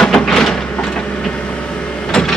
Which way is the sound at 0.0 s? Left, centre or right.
Centre.